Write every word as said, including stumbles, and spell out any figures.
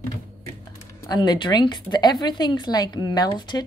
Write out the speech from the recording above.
And the drinks, the, everything's like melted.